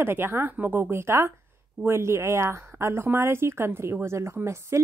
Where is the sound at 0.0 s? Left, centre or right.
Right.